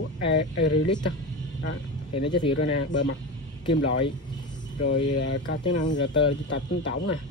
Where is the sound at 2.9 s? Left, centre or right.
Left.